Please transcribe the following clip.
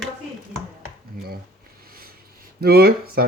เนาะ โอ้ย